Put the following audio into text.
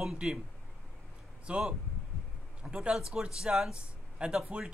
Home team. So total score chance at the full.